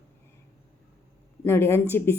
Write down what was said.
ನೋಡಿ, ಹಂಚಿ ಬಿಸಿ.